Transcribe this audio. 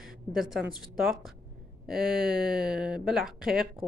درت نصف الطوق بالعقيق.